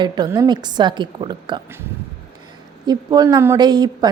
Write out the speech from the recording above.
ആയിട്ടൊന്ന് മിക്സാക്കി കൊടുക്കാം. ഇപ്പോൾ നമ്മുടെ ഈ